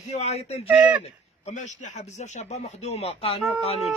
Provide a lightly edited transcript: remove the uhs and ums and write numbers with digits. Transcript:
وعيطي لجيرانك. قماش تاعها بزاف شابه، مخدومة قانون قانون.